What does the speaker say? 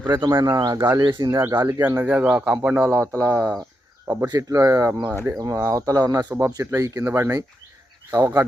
విపరీతమైన గాలి వేసింది. ఆ గాలికి అన్నది ఆ కాంపౌండ్ వాళ్ళ అవతల కొబ్బరి చెట్లు, అదే అవతల ఉన్న సుబాబు చెట్లు అవి కింద పడినాయి.